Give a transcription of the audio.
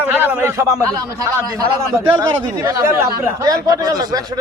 এই সব আমরা দিব। তেল ভাড়া দিব। তেল আপনারা। তেল কত টাকা লাগবে? 100।